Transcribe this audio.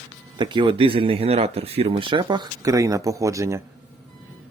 Такий от дизельний генератор фірми Шепах, країна походження.